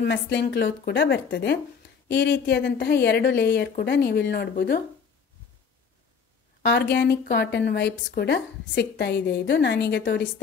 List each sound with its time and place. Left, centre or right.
0.0 s speech: left
6.6 s speech: left